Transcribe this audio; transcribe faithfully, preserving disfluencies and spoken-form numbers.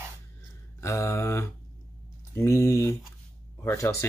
Uh, me, Hortel.